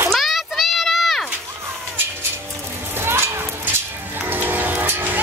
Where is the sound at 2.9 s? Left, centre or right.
Right.